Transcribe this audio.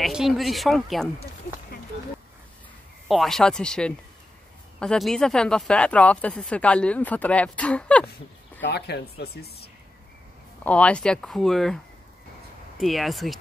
Streicheln würde ich schon gern. Oh, schaut sie schön. Was hat Lisa für ein Parfum drauf, dass es sogar Löwen vertreibt? Gar keins, das ist... Oh, ist der cool. Der ist richtig.